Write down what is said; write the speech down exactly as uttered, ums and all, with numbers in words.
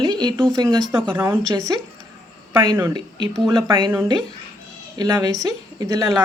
ఈ టూ ఫింగర్స్తో ఒక రౌండ్ చేసి పైనుండి, ఈ పూల పైనుండి ఇలా వేసి ఇది ఇలా.